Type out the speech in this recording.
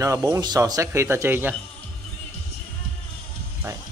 Nó là 4 sò sắt Hitachi nha. Đấy.